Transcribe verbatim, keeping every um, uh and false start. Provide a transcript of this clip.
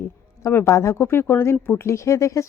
তবে বাঁধাকপির কোনোদিন পুটলি খেয়ে দেখেছ?